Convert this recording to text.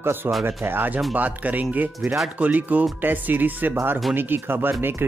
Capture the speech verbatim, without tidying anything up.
का स्वागत है। आज हम बात करेंगे विराट कोहली को टेस्ट सीरीज से बाहर होने की खबर ने।